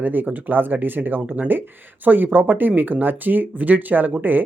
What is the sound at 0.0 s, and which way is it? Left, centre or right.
Speech, right.